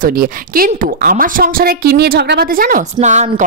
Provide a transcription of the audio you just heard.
নিয়ে। কিন্তু আমার সংসারে কি নিয়ে ঝগড়া বাঁধে জানো? স্নান।